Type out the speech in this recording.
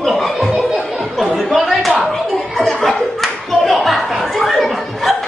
No, no, dai, qua! No, no, basta!